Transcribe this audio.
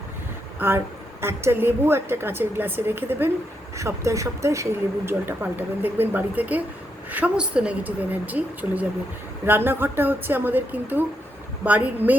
আর একটা লেবু একটা কাঁচের গ্লাসে রেখে দেবেন, সপ্তাহে সপ্তাহে সেই লেবুর জলটা পাল্টাবেন, দেখবেন বাড়ি থেকে সমস্ত নেগেটিভ এনার্জি চলে যাবে। রান্নাঘরটা হচ্ছে আমাদের কিন্তু বাড়ির মেন।